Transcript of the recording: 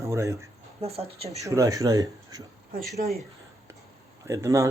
Orayı. Nasıl açacağım şurayı? Şurayı. Şu. Ha şurayı. Evet.